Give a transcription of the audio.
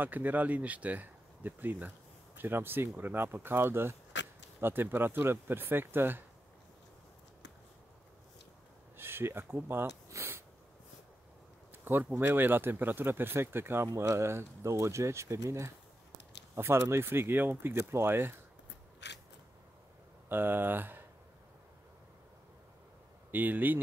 Când era liniște deplină și eram singur în apă caldă, la temperatură perfectă. Și acum corpul meu e la temperatură perfectă, că am două geci pe mine. Afară nu-i frig, e un pic de ploaie. E liniște.